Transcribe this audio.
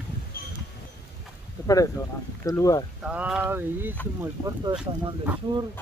¿Qué parece, don? ¿Qué lugar? Está bellísimo el puerto de San Juan del Sur.